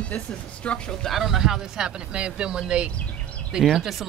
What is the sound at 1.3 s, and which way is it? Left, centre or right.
Speech, centre.